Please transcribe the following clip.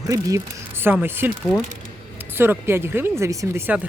Грибів, саме Сільпо. 45 гривень за 80 грамів.